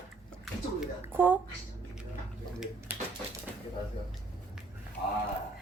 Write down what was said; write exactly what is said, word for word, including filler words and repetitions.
이쪽으로 코. 아.